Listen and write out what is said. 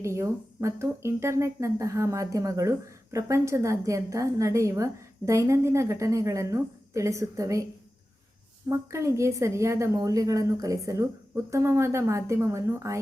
Radio ಮತ್ತು ಇಂಟರ್ನೆಟ್ನಂತಹ ಮಾಧ್ಯಮಗಳು ಪ್ರಪಂಚದಾದ್ಯಂತ ನಡೆಯುವ ದೈನಂದಿನ ಘಟನೆಗಳನ್ನು ತಿಳಿಸುತ್ತವೆ. ಮಕ್ಕಳಿಗೆ ಸರಿಯಾದ ಮೌಲ್ಯಗಳನ್ನು ಕಲಿಸಲು ಉತ್ತಮವಾದ ಮಾಧ್ಯಮವನ್ನು.